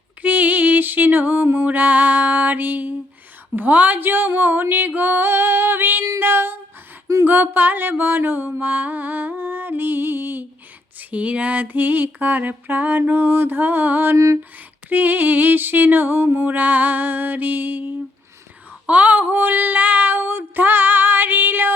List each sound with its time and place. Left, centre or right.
0.2 s music: right
3.5 s mantra: right
4.4 s music: right
6.1 s female singing: right
7.3 s mantra: right
11.1 s mantra: right
18.9 s mantra: right